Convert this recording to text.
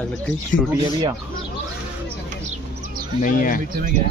लग गई। फ्रूटी है भैया? नहीं है।